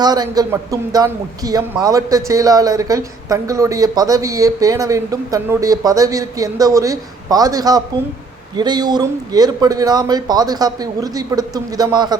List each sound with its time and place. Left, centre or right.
0.0 s a man's voice: centre